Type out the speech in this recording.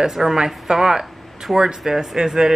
Or my thought towards this is that